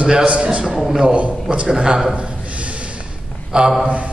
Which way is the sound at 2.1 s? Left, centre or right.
Right.